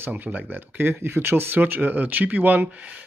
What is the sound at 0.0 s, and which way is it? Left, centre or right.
Speech, right.